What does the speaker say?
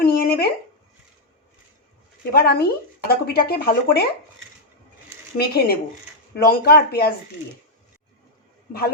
নিয়ে নেবেন। এবার আমি বাঁধাকপিটাকে ভালো করে মেখে নেব লঙ্কা আর পেঁয়াজ দিয়ে। ভালো।